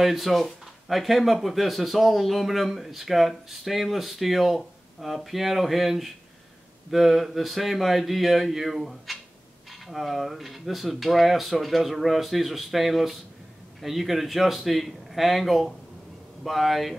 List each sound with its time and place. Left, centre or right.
0.0 s speech: centre